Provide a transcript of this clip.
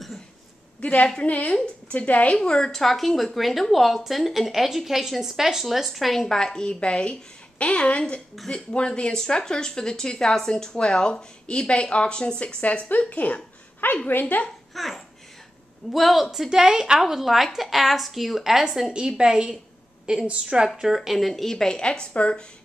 Good afternoon. Today we're talking with Grenda Walton, an education specialist trained by eBay and one of the instructors for the 2012 eBay Auction Success Bootcamp. Hi, Grenda. Hi. Well, today I would like to ask you, as an eBay instructor and an eBay expert,